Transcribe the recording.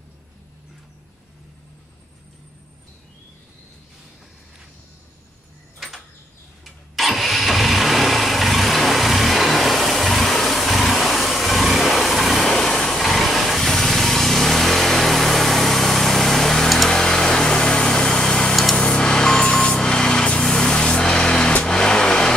(no speech)